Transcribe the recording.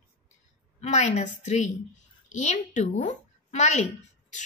Minus 3 into మళ్ళీ.